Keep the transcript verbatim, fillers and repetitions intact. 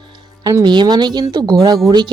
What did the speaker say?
আর মেয়ে মানে কিন্তু ঘোরাঘুরি।